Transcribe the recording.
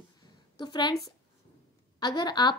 तो फ्रेंड्स, अगर आप